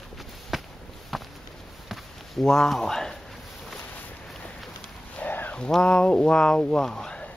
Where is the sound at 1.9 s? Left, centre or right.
Centre.